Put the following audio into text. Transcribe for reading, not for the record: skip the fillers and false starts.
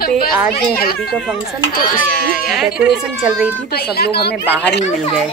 पे आज है हल्दी का फंक्शन, तो इसकी डेकोरेशन चल रही थी, तो सब लोग हमें बाहर ही मिल गए।